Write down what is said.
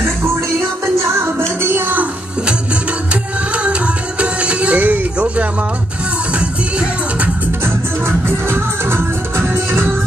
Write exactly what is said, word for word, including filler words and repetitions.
Hey, go, Grandma.